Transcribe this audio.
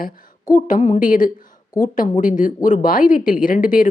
கூட்டம் முண்டியது. கூட்டம் முடிந்து ஒரு பாய் வீட்டில் 2 பேருக்கு.